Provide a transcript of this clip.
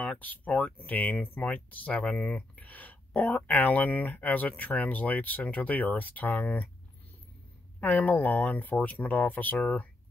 Box 14.7, or Alan as it translates into the Earth tongue. I am a law enforcement officer.